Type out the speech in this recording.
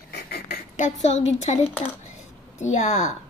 크크크, 낙서하긴 잘했다. 야.